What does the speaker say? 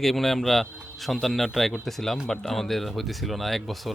মনে হয় আমরা সন্তান নেওয়ার ট্রাই করতেছিলাম, বাট আমাদের হইতেছিল না। এক বছর।